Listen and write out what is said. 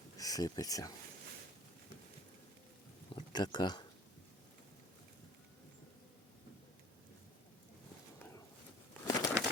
Сипеться. От така.